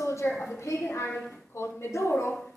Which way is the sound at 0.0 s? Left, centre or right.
Left.